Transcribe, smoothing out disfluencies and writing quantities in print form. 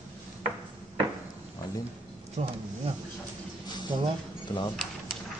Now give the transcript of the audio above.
معلم. شو حبيبي؟ طلع تلعب.